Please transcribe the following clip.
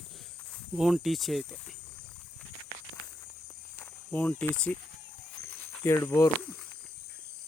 Own TC ಐತೆ, own TC, ಎರಡು bore.